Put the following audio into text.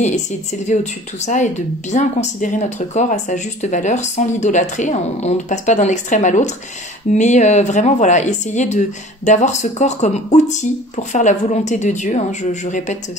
Essayer de s'élever au-dessus de tout ça et de bien considérer notre corps à sa juste valeur sans l'idolâtrer. On ne passe pas d'un extrême à l'autre, mais vraiment voilà, essayer d'avoir ce corps comme outil pour faire la volonté de Dieu. Hein, je répète.